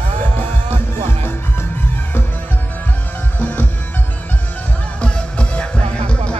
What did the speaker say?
กว้างนะ กว้างมากกว้างม